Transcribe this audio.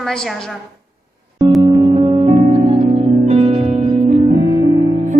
Maziarza.